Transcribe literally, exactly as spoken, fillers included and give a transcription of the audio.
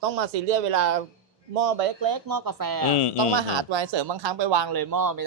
ต้องมาซีเรียสเวลาหม้อใบเล็กๆหม้อกาแฟ อืม ต้องมาหาตัวเสริมบางครั้งไปวางเลยหม้อไม่